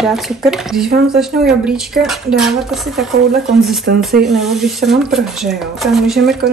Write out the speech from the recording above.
Dát cukr. Když vám začnou jablíčka dávat asi takovouhle konzistenci, nebo když se vám prohřejou, tak můžeme